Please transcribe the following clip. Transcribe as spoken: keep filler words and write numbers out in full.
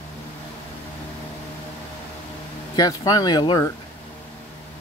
Cat's finally alert.